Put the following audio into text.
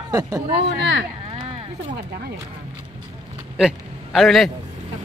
Oh, nah. Ini semua kadang aja. Eh, ado ni.